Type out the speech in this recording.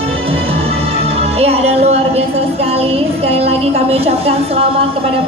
Ya, dan luar biasa sekali. Sekali lagi kami ucapkan selamat kepada